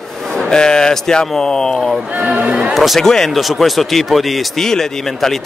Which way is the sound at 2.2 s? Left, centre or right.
Right.